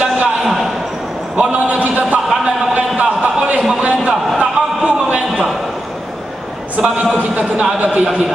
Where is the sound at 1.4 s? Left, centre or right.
Right.